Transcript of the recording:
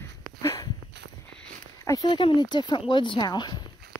I feel like I'm in a different woods now.